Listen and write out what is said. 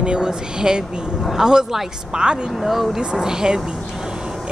And it was heavy. I was like, spotted, no, this is heavy.